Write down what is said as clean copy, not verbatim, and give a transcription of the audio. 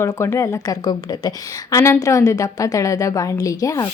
ತೊಳ್ಕೊಂಡ್ರೆ ಎಲ್ಲ ಕರ್ಗೋಗ್ಬಿಡುತ್ತೆ. ಆನಂತರ ಒಂದು ದಪ್ಪ ತಳದ ಬಾಣಲಿಗೆ.